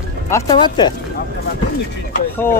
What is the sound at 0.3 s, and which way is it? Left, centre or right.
Speech, centre.